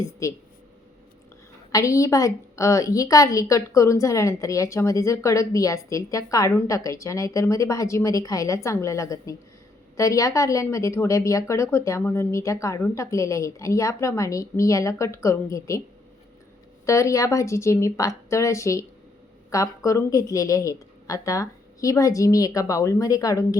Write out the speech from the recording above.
शिजते. आणि ही कारली कट करून झाल्यानंतर याच्यामध्ये जर कडक बिया असतील त्या काढून टाकायच्या, नाहीतर मध्ये भाजीमध्ये खायला चांगलं लागत नाही. तर या कारल्यांमध्ये थोड्या बिया कडक होत्या म्हणून मी त्या काढून टाकलेल्या आहेत आणि याप्रमाणे मी याला कट करून घेते. तर या भाजीचे मी पातळ असे काप करून घेतलेले आहेत. आता ही भाजी मी एका बाउलमध्ये काढून घेते.